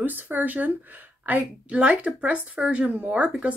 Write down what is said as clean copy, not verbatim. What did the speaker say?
Loose version. I like the pressed version more because